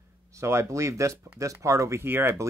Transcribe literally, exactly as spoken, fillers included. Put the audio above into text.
So I believe this, this part over here, I believe.